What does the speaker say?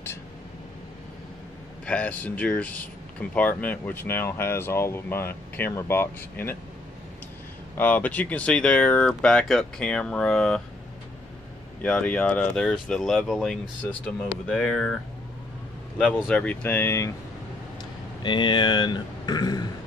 Passenger's compartment, which now has all of my camera box in it. But you can see there, backup camera, yada yada. There's the leveling system over there. Levels everything. And